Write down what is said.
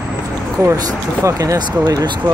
Of course, the fucking escalator's closed.